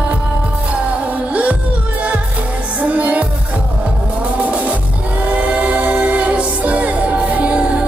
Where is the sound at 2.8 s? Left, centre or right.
Right.